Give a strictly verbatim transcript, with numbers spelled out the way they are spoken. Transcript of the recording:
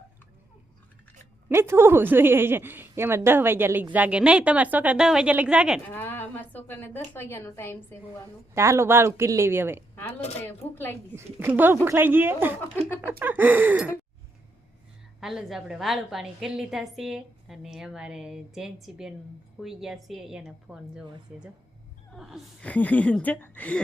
નહીં થવું જોઈએ છે. એમાં દસ વાગ્યા લઈક જાગે નહીં તમારા છોકરા દસ વાગ્યા લઈક જાગે ને? હા, અમારા છોકરાને દસ વાગ્યાનો ટાઈમ છે હોવાનો. તો હાલો વાળું કરી લેવી હવે. હાલો તો, ભૂખ લાગી છે. બહુ ભૂખ લાગી હે. હાલો જ આપણે વાળું પાણી કરી લીધા છીએ અને અમારે જેન્ચી બેન સુઈ ગયા છે, એને ફોન જોવો છે. જો. જો.